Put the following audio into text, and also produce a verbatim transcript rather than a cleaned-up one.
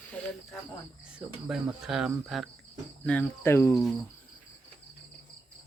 ใส่ใบมะขามอ่อน ส้มใบมะขามผัก นางตู